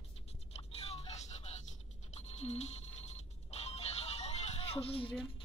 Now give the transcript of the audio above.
Hı. Şaka gibi.